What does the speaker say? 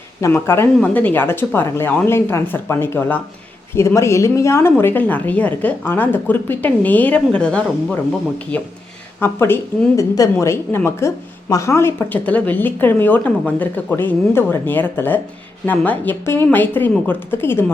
நம்ம கடன் வந்து நீங்கள் அடைச்சி பாருங்களேன், ஆன்லைன் ட்ரான்ஸ்ஃபர் பண்ணிக்கலாம். இது மாதிரி எளிமையான முறைகள் நிறைய இருக்குது. ஆனால் அந்த குறிப்பிட்ட நேரங்கிறது தான் ரொம்ப ரொம்ப முக்கியம். அப்படி இந்த முறை நமக்கு மகாலய பட்சத்தில் வெள்ளிக்கிழமையோடு நம்ம வந்திருக்கக்கூடிய இந்த ஒரு நேரத்தில் நம்ம எப்பயுமே மைத்திரி முகூர்த்தத்துக்கு இது.